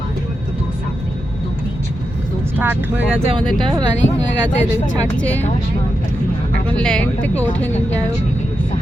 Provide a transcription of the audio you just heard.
Start হয়ে গেছে আমাদেরটা, রানিং হয়ে গেছে, ছাড়ছে। এখন লাইন থেকে ওঠেনি, যাই হোক।